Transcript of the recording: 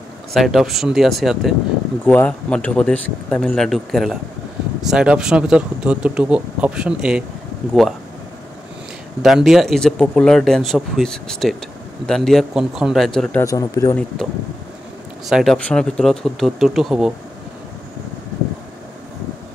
চাৰিটা অপশ্যন দিয়া আছে ইয়াতে, গোৱা, মধ্যপ্ৰদেশ, তামিলনাডু, কেৰালা। চাৰিটা অপশ্যনৰ ভিতৰত শুদ্ধ উত্তৰটো হ'ব option A, Goa. Dandiya is a popular dance of which state? Dandiya কোনখন ৰাজ্যৰ এটা জনপ্ৰিয় নৃত্য? চাৰিটা অপশ্যনৰ ভিতৰত শুদ্ধ উত্তৰটো হ'ব।